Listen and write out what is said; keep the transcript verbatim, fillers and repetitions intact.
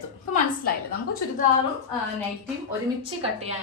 ഇപ്പൊ മനസ്സിലായില്ലേ, നമുക്ക് ചുരിദാറും നൈറ്റിയും ഒരുമിച്ച് കട്ട് ചെയ്യാൻ.